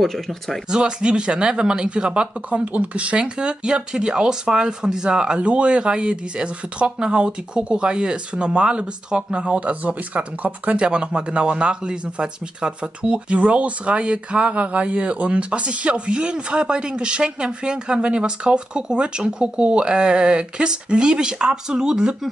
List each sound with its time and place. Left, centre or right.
0.0 s speech: centre
0.7 s speech: centre